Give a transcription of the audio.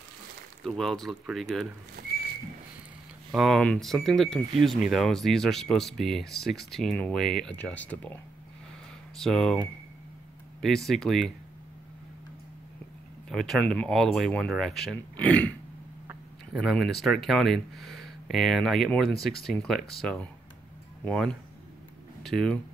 The welds look pretty good. Something that confused me though is these are supposed to be 16-way adjustable. So basically, I turned them all the way one direction. And I'm going to start counting, and I get more than 16 clicks. So 1, 2,